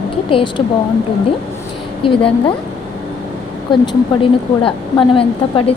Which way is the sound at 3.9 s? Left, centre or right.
Left.